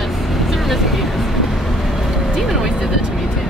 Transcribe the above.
Except for missing Venus. Demon always did that to me too.